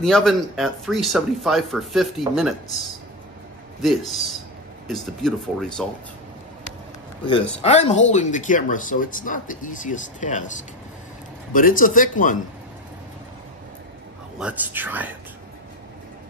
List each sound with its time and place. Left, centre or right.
0.0 s speech: centre
3.8 s speech: centre
7.6 s speech: left
11.5 s speech: left
14.4 s speech: centre